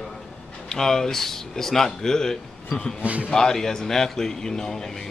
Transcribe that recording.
It's not good on your body as an athlete, you know. I mean,